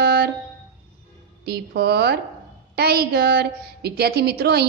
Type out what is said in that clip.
T for tiger. વિદ્યાર્થી મિત્રો, અહીંયા.